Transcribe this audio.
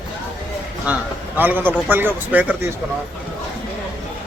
400 రూపాయలకి ఒక స్పీకర్ తీసుకున్నాం.